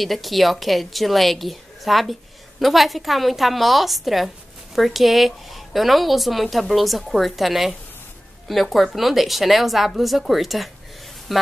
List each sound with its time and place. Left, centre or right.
0.0 s a woman's voice: centre